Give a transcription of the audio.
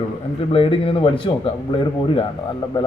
എന്നിട്ട് ബ്ലേഡ് ഇങ്ങനെ ഒന്ന് വലിച്ചു നോക്കുക. അപ്പോൾ ബ്ലേഡ് പോരുകയാണ്, നല്ല ബലം.